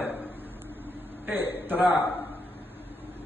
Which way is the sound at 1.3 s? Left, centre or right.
Right.